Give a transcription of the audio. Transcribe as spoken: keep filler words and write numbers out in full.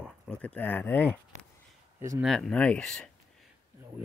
Look at that, eh? Isn't that nice?